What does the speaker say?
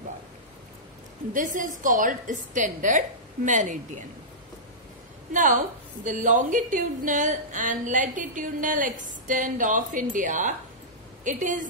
This is called standard meridian. Now, the longitudinal and latitudinal extent of India, it is